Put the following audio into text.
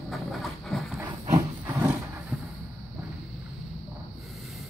(no speech)